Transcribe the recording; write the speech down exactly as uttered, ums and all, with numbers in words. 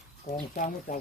กองสร้างมาจาก